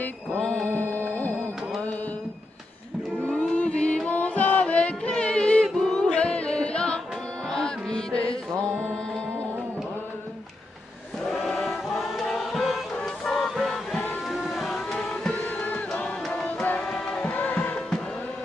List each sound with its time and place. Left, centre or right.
0.4 s mantra: centre
0.7 s music: left
3.2 s music: left
11.2 s music: centre
12.9 s music: centre
14.3 s a sound: centre
15.0 s music: centre
15.3 s music: left
16.0 s a sound: left
16.9 s music: centre
17.3 s music: left
17.6 s music: centre